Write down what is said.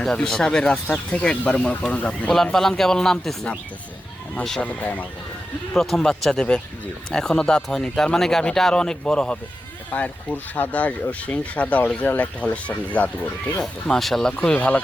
পিসাবের রাস্তার থেকে একবার মনে করেন যে আপনি উলান পালান কেবল নামতেছে। নামতেছে। মাশাআল্লাহ। টাইম আছে। প্রথম বাচ্চা দেবে। জি। এখনো দাঁত হয়নি, তার মানে গাভীটা আরো অনেক বড় হবে। পায়ের খুর সাদা ও শিং সাদা, অরিজিনাল একটা হলস্টাইন জাত গরু, ঠিক আছে। মাশাআল্লাহ, খুবই ভালো।